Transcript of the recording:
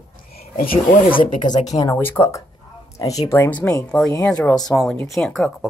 And she orders it because I can't always cook. And she blames me. Well, your hands are all swollen. You can't cook. Well,